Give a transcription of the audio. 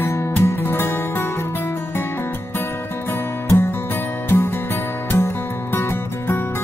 (no speech)